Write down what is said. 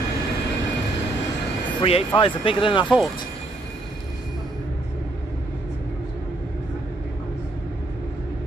385s are bigger than I thought.